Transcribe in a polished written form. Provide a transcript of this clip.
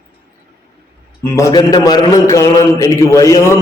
മകന്റെ മരണം കാണാൻ എനിക്ക് വയ്യാന്ന്.